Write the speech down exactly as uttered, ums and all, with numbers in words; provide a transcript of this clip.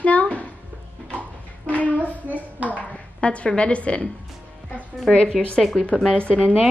Now? Mommy, what's this for? That's for medicine. That's for, for if you're sick, we put medicine in there.